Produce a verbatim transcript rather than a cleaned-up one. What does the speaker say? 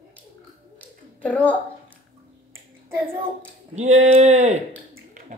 Jeruk. Jeruk. Yeay.